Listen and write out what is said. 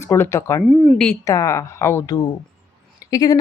ಖಂಡಿತ ಹೌದು. ಏಕೆಂದರೆ.